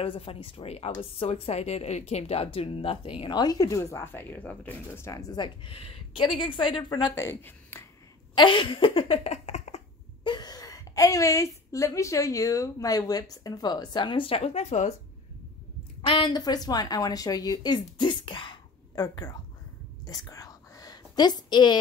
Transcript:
It was a funny story. I was so excited and it came down to nothing. And all you could do is laugh at yourself during those times. It's like getting excited for nothing. Anyways, let me show you my WIPs and faux. So I'm going to start with my faux. And the first one I want to show you is this guy or girl. This girl. This